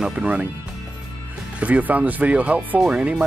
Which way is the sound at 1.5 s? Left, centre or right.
Right.